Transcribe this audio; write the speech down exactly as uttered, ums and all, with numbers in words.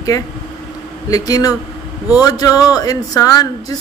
है, लेकिन वो जो इंसान जिस।